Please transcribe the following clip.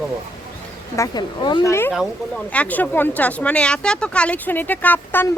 দেখেন, অনলি 150। মানে এত এত কালেকশন, এটা কাপ্তান।